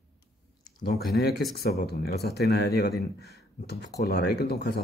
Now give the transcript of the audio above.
Donc هنايا qu'est-ce que ça va donner? غتعطينا هادي، غادي نطبقو la règle, donc.